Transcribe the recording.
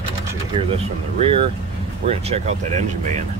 I want you to hear this from the rear. We're going to check out that engine bay and